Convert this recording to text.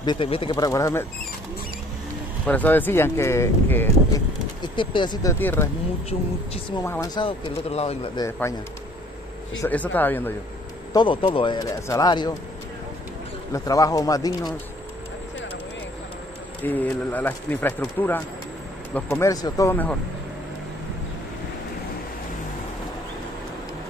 Viste que por eso decían que este pedacito de tierra es mucho, muchísimo más avanzado que el otro lado de España. Eso estaba viendo yo. Todo, el salario, los trabajos más dignos Aquí se gana muy bien, y la infraestructura, los comercios, todo mejor.